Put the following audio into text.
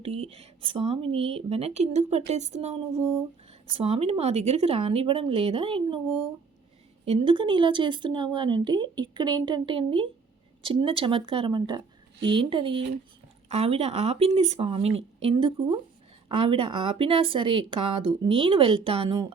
స్వామిని వెనక్కి ఎందుకు పట్టేస్తున్నావు నువ్వు? స్వామిని మా దగ్గరికి రానివ్వడం లేదా ఏంటి నువ్వు? ఎందుకని ఇలా చేస్తున్నావు అని అంటే, ఇక్కడ ఏంటంటే అండి చిన్న చమత్కారం అంట. ఏంటది? ఆవిడ ఆపింది స్వామిని. ఎందుకు? ఆవిడ ఆపినా సరే కాదు, నేను వెళ్తాను.